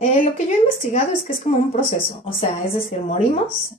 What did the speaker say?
Lo que yo he investigado es que es como un proceso, o sea, es decir, morimos.